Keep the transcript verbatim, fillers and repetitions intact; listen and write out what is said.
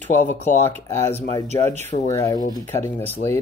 twelve o'clock as my judge for where I will be cutting this later.